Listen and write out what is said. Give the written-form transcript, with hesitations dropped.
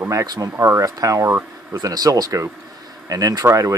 For maximum RF power with an oscilloscope, and then try to